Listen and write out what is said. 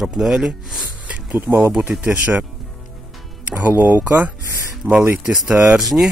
Шрапнелі. Тут мала бути йти ще головка, мали йти стержні.